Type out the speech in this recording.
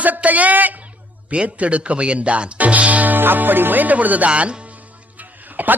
பேத்தெடுக்க முயன்றான். அப்படி முயன்ற பொழுதுதான்.